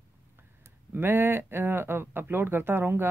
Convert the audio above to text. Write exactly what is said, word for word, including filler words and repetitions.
मैं अपलोड करता रहूँगा।